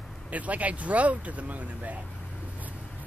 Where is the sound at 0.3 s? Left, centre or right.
Right.